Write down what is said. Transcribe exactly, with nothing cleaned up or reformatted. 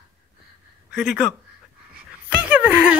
Where'd he go? Peekaboo!